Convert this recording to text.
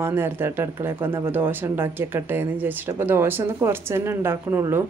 നേരത്തെ അടുക്കളയൊക്കെ വന്നപ്പോൾ ദോശ ഉണ്ടാക്കിയേക്കട്ടെ എന്ന് വിചാരിച്ചിട്ട്. അപ്പോൾ ദോശ ഒന്ന് കുറച്ച് തന്നെ ഉണ്ടാക്കണുള്ളൂ.